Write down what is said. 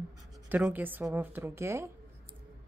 Drugie słowo w drugiej.